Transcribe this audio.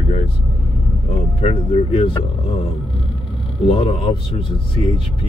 Guys, apparently there is a lot of officers in CHP.